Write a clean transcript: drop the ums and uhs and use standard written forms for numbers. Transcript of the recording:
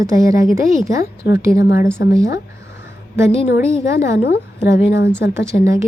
ತಯಾರಾಗಿದೆ. ಈಗ ರೊಟ್ಟಿನ ಮಾಡೋ ಸಮಯ. ಬನ್ನಿ ನೋಡಿ, ಈಗ ನಾನು ರವೆನ ಒಂದು ಸ್ವಲ್ಪ ಚೆನ್ನಾಗಿ.